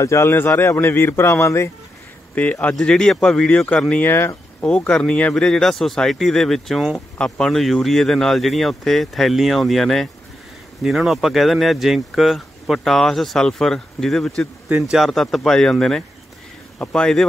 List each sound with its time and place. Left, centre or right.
0.0 s a man's voice: left
2.3 s a man's voice: left
5.3 s speech: centre
7.2 s speech: centre
14.7 s speech: right
15.0 s a man's voice: centre